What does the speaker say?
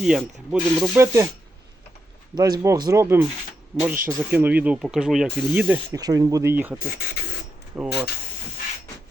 Будемо робити. Дасть Бог, зробимо. Може, ще закину відео, покажу, як він їде, якщо він буде їхати. От.